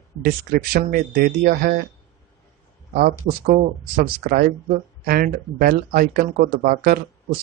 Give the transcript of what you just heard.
Description में दे दिया है। आप उसको subscribe and bell icon को दबाकर।